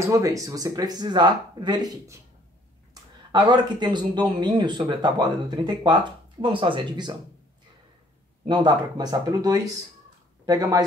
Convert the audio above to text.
Mais uma vez, se você precisar, verifique. Agora que temos um domínio sobre a tabuada do 34, vamos fazer a divisão. Não dá para começar pelo 2. Pega mais